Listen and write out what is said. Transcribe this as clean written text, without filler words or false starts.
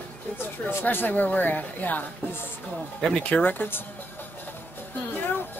It's true. Especially where we're at. Yeah, this is cool. You have any Cure records? You know,